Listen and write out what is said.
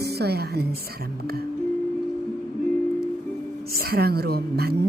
써야 하는 사람과 사랑으로.